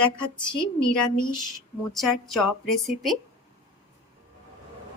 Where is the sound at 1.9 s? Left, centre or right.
Centre.